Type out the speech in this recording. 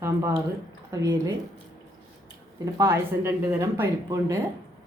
സാമ്പാർ, അവിയൽ, പിന്നെ പായസം 2 തരം, പരിപ്പുണ്ട്.